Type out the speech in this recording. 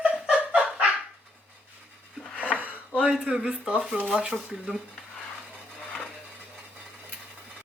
Ay tövbe estağfurullah, çok güldüm.